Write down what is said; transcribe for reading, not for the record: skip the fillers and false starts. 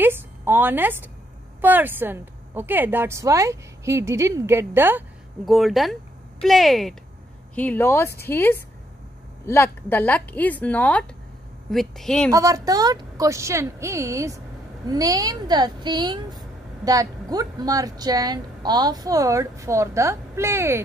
Dishonest person. Okay, that's why he didn't get the golden plate. He lost his luck. The luck is not with him. Our third question is, name the things that good merchant offered for the plate.